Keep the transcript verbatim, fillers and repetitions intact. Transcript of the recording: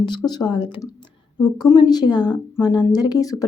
కు స్వాగతం. ఉక్కు మనిషిగా మనందరికీ సుపరి.